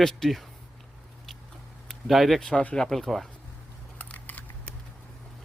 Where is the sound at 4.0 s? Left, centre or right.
Left.